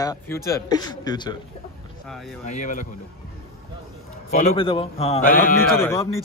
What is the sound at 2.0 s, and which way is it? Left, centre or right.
Speech, centre.